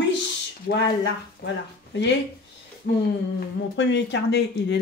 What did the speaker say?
Oui, voilà, voilà. Vous voyez, mon premier carnet, il est